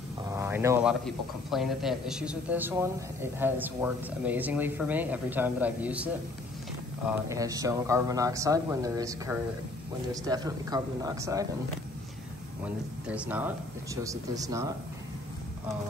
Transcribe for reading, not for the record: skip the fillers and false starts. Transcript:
I know a lot of people complain that they have issues with this one. It has worked amazingly for me every time that I've used it. It has shown carbon monoxide when there's definitely carbon monoxide, and when there's not, it shows that there's not.